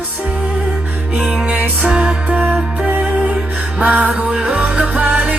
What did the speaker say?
Ingay sa tabi, magulong kapaligiran.